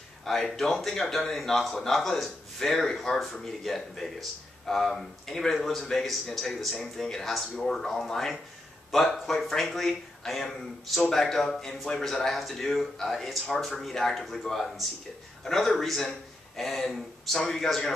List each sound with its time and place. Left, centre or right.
0.2 s a man's voice: centre